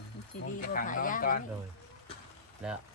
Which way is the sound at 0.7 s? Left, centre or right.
Left.